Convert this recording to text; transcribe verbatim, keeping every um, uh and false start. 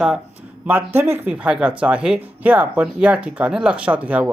माध्यमिक विभागाचा आहे, हे आपण या ठिकाणी लक्षात घ्यावं.